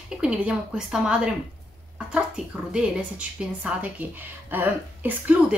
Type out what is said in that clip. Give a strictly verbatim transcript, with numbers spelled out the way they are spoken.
E quindi vediamo questa madre a tratti crudele, se ci pensate, che eh, esclude.